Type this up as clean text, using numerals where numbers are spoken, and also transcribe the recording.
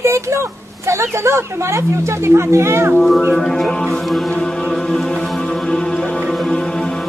देख लो, चलो चलो तुम्हारा फ्यूचर दिखाते हैं।